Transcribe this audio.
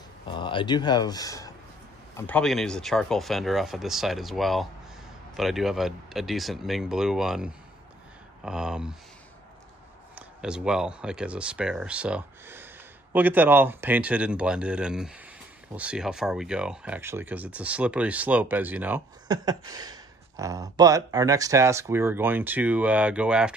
I do have, I'm probably going to use the charcoal fender off of this side as well, but I do have a decent Ming Blue one as well, like as a spare. So we'll get that all painted and blended, and we'll see how far we go, actually, because it's a slippery slope, as you know. But our next task, we were going to go after